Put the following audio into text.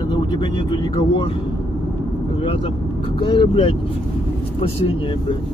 Когда у тебя нету никого рядом, какая, блядь, спасение, блядь.